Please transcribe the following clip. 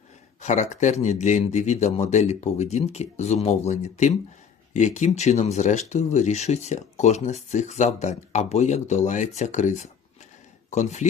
Характерні для індивіда моделі поведінки зумовлені тим, яким чином зрештою вирішується кожне з цих завдань або як долається криза. Конфлікт.